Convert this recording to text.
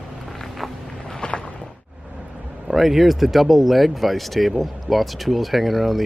All right, here's the double leg vise table. Lots of tools hanging around the